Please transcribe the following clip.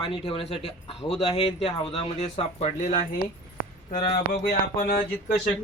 पाणी ठेवण्यासाठी हौद आहे, त्या हौदामध्ये साप पडलेला आहे. तर बघूया आपण जितकं शक्य.